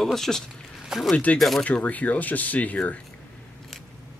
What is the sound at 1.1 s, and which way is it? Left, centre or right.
Speech, left.